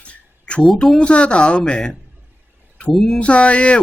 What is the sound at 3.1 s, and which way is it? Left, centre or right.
Speech, centre.